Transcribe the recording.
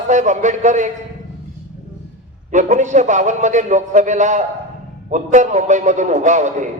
बाबासाहेब आंबेडकर 1952 मध्ये लोकसभेला उत्तर मुंबईमधून उभा होते.